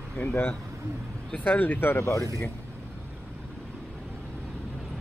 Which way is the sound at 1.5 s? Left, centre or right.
Left.